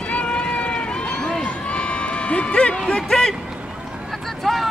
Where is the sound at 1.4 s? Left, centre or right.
Left.